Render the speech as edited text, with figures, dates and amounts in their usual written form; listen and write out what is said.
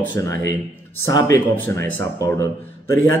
Option आहे, साप एक ऑप्शन आहे, साप पावडर. तर ह्या.